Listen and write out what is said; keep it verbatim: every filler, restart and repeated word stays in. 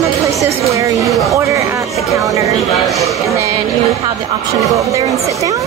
Of the places where you order at the counter and then you have the option to go over there and sit down.